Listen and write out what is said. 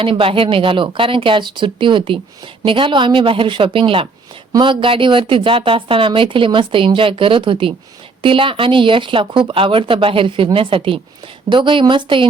आणि बाहेर निघालो, कारण की आज सुट्टी होती. निघालो आम्ही बाहेर शॉपिंगला. मग गाडीवरती जात असताना मैथिली मस्त एन्जॉय करत होती. तिला आणि यशला खूप आवडतं बाहेर फिरण्यासाठी. दोघंही मस्त.